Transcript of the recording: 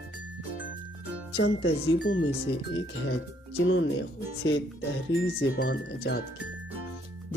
चंद तहज़ीबों में से एक है जिन्होंने खुद से तहरीरी ज़बान ईजाद की।